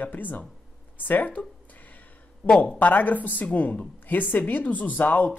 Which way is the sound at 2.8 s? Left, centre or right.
Left.